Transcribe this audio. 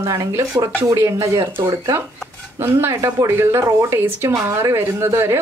ആണെങ്കിൽ കുറച്ചുകൂടി എണ്ണ ചേർത്ത് കൊടുക്കാം. നന്നായിട്ട് ആ പൊടികളുടെ റോ ടേസ്റ്റ് മാറി വരുന്നത് വരെ.